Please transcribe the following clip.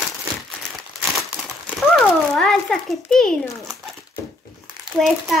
Oh, ha il sacchettino. Questa.